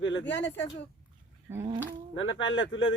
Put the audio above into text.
বিয়ানে শেষ। না না, পারলে তুলে।